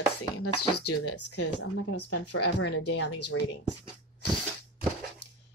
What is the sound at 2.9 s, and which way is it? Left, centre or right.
Speech, left.